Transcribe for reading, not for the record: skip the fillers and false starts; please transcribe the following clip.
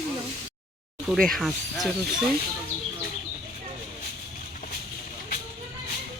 পুরে হাঁস চলছে।